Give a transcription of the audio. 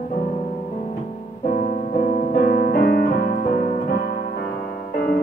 (no speech)